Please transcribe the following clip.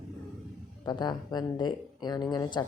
അപ്പോൾ അതാ വെന്ത് ഞാനിങ്ങനെ.